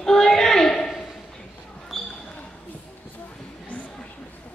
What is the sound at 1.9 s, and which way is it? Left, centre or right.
Basketball bounce, centre.